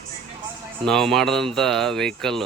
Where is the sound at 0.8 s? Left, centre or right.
Centre.